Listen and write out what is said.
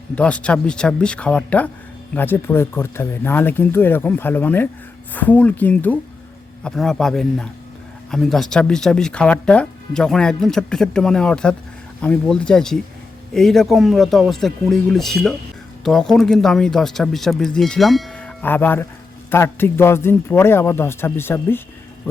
10-26-26 খাবারটা গাছে প্রয়োগ করতে হবে, নাহলে কিন্তু এরকম ভালো মানের ফুল কিন্তু আপনারা পাবেন না। আমি 10-26-26 খাবারটা যখন একদম ছোট্ট ছোট্ট, মানে অর্থাৎ আমি বলতে চাইছি এই রকম রত অবস্থায় কুঁড়িগুলি ছিল, তখন কিন্তু আমি 10-26-26 দিয়েছিলাম। আবার তার ঠিক 10 দিন পরে আবার 10-26-26।